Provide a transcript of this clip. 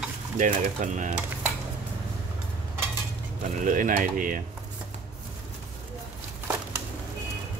Đây là cái phần lưỡi này thì.